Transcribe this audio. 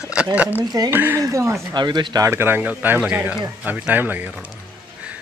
पैसे मिलते हैं कि नहीं मिलते वहाँ से? अभी तो स्टार्ट कराएंगे, टाइम लगेगा, अभी टाइम लगेगा थोड़ा।